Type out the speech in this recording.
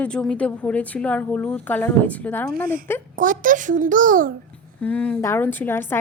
জমিতে ভরেছিল আর হলুদ কালার হয়েছিল, দারুণ না দেখতে? কত সুন্দর। দারুণ ছিল। আর।